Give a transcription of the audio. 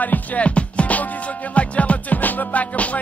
Jet. See boogies looking like gelatin in the back of plane.